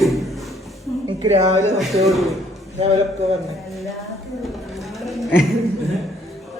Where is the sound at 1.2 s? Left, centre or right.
Centre.